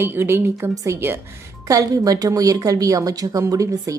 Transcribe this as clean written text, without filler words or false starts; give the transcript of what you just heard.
இடைநீக்கம் செய்ய கல்வி மற்றும் உயர்கல்வி அமைச்சகம் முடிவு.